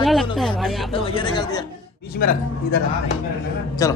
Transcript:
लगता है भाई आप तो भैया ने कर दिया। बीच में रख, इधर रख। चलो।